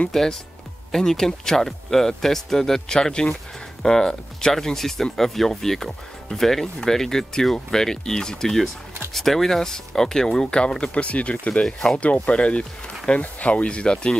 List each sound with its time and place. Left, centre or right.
0.1 s speech: centre; by 11.6 s left
11.6 s speech: centre
12.3 s speech: left